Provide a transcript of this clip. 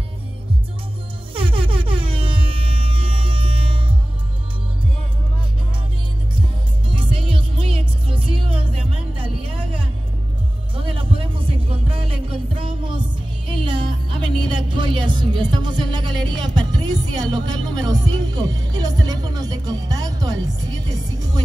Diseños muy exclusivos de Amanda Aliaga. ¿Dónde la podemos encontrar? La encontramos en la avenida Collasuyo. Estamos en la Galería Patricia, local número 5, y los teléfonos de contacto al 750.